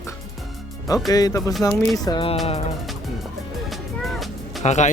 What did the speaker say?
Okay, tapos na ang misa. Kakain.